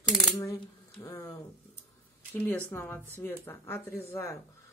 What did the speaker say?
Фактурный, телесного цвета. Отрезаю.